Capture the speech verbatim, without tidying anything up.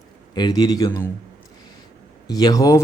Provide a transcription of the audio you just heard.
എഴുതിയിരിക്കുന്നു, യഹോവ.